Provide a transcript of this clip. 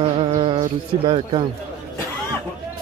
روسی به کم.